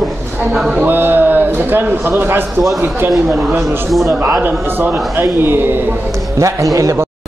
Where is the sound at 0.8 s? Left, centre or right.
Right.